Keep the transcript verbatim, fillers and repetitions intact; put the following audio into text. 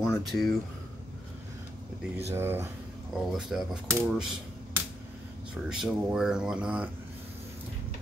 Wanted to. But these uh, all lift up, of course. It's for your silverware and whatnot.